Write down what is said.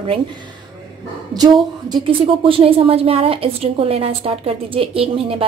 Drink जो किसी को कुछ नहीं समझ में आ रहा है, इस ड्रिंक को लेना स्टार्ट कर दीजिए। एक महीने बाद।